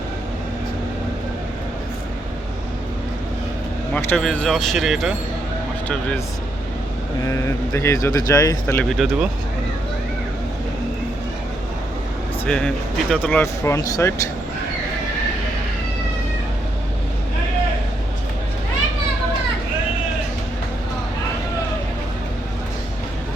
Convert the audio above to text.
Master bridge যাওয়ার সিঁড়ি এটা। মাস্টার ব্রিজ দেখি যদি যাই তাহলে ভিডিও দেবো। তৃতীয়তলার ফ্রন্ট সাইড।